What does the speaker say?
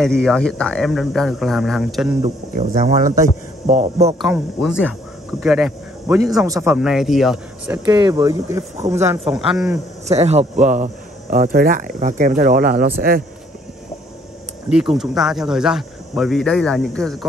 Thì hiện tại em đang được làm là hàng chân đục kiểu dáng hoa lan tây, bò bo cong uốn dẻo cực kỳ đẹp. Với những dòng sản phẩm này thì sẽ kê với những cái không gian phòng ăn sẽ hợp thời đại, và kèm theo đó là nó sẽ đi cùng chúng ta theo thời gian, bởi vì đây là những cái